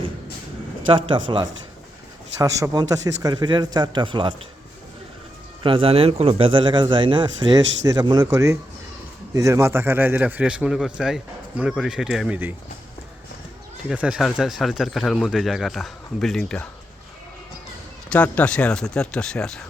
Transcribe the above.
চারটা flat, 750 square ফিটের চারটা ফ্ল্যাট। আপনারা জানেন কোনো ভেজালের কাছে যায় না, ফ্রেশ যেটা মনে করি, নিজের মাথা খাটায় যেটা ফ্রেশ মনে করতে চাই, মনে করি সেটাই আমি দিই। ঠিক আছে, 4.5 কাঠার মধ্যে জায়গাটা, বিল্ডিংটা। চারটা শেয়ার আছে, চারটা শেয়ার।